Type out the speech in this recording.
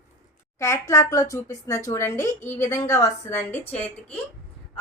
క్యాట్లాగ్లో చూపిస్తున్నా చూడండి, ఈ విధంగా వస్తుందండి చేతికి.